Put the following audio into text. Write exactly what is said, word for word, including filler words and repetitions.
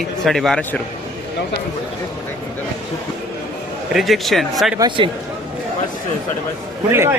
साडेबाराशे रुपये. रिजेक्शन साडेपाचशे. पाचशे, साडेपाचशे. कुठले?